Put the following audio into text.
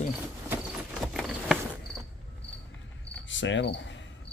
Saddle.